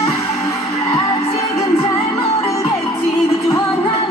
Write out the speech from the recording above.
아직은 잘 모르겠지. 그저 원하는.